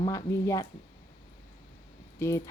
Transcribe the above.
Viya.